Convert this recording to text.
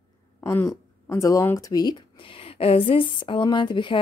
on the long twig. This allamanda we